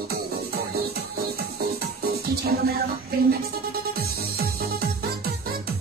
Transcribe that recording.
DJ Romeo Remix.